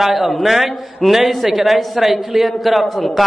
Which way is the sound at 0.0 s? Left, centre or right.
Centre.